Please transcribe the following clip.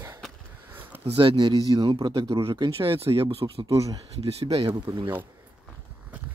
Задняя резина, ну, протектор уже кончается. Я бы, собственно, тоже для себя я бы поменял.